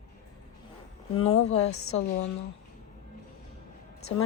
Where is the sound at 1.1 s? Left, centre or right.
Left.